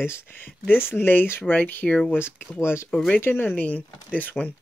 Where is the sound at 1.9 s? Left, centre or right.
Left.